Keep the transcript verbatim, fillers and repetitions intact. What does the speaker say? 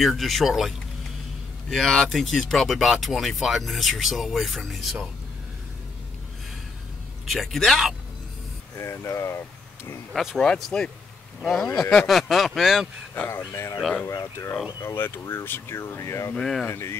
Here just shortly. Yeah, I think he's probably about twenty-five minutes or so away from me, so check it out. And uh, that's where I'd sleep. Oh, yeah. Man. Oh, man, I go out there. I, I let the rear security out man. In the